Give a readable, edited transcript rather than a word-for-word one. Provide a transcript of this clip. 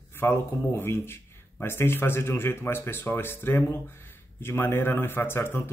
Falo como ouvinte, mas tente fazer de um jeito mais pessoal, extremo, de maneira a não enfatizar tanto.